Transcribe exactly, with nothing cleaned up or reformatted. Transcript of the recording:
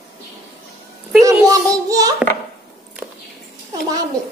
Finish. Ada.